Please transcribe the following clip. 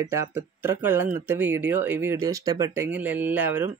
അപ്പോൾ ഇത്രക്കുള്ള ഇന്നത്തെ വീഡിയോ. ഈ വീഡിയോ ഇഷ്ടപ്പെട്ടെങ്കിൽ എല്ലാവരും